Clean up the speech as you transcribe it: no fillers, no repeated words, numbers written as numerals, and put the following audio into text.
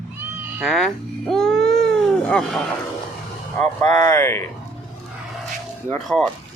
ฮะ เอาไป เนื้อทอด